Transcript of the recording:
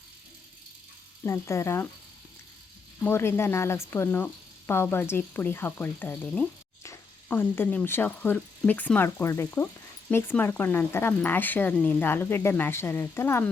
ನಂತರ 3ರಿಂದ 4 ಸ್ಪೂನು ಪಾವ್ ಭಾಜಿ ಪುಡಿ ಹಾಕ್ಕೊಳ್ತಾ ಇದ್ದೀನಿ. ಒಂದು ನಿಮಿಷ ಮಿಕ್ಸ್ ಮಾಡ್ಕೊಳ್ಬೇಕು. ಮಿಕ್ಸ್ ಮಾಡ್ಕೊಂಡ ನಂತರ ಮ್ಯಾಶರ್ನಿಂದ, ಆಲೂಗೆಡ್ಡೆ ಮ್ಯಾಶರ್ ಇರುತ್ತಲ್ಲ, ಆ.